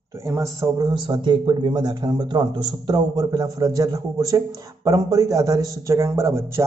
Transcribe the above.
તો એમાં સૌપ્રથમ સ્વાધ્યાય 1.2માં દાખલા નંબર 3. તો સૂત્ર ઉપર પહેલાં ફરજિયાત લખવું પડશે. પરંપરિત આધારિત સૂચકાંક બરાબર.